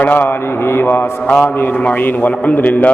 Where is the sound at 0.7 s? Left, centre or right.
Left.